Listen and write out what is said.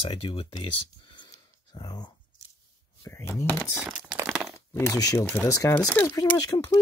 I do with these. So, very neat. Laser shield for this guy. This guy's pretty much complete.